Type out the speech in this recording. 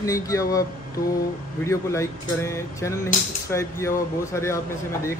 नहीं किया हुआ तो वीडियो को लाइक करें, चैनल नहीं सब्सक्राइब किया हुआ, बहुत सारे आप में से मैं देख।